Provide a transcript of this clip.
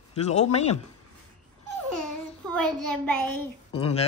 There's an old man. No.